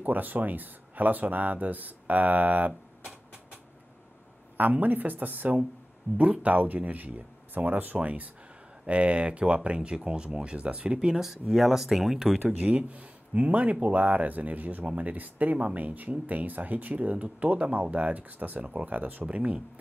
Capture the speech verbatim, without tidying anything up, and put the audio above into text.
Orações relacionadas à, à manifestação brutal de energia. São orações é, que eu aprendi com os monges das Filipinas e elas têm o intuito de manipular as energias de uma maneira extremamente intensa, retirando toda a maldade que está sendo colocada sobre mim.